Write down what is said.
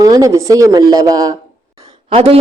விஷயம் அல்லவா? அதை